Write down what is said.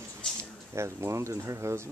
Has Wanda and her husband.